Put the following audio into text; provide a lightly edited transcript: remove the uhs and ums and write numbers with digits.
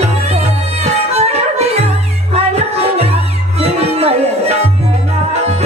ಅನುಕ್ಷಣ ನಿಮ್ಮಯ.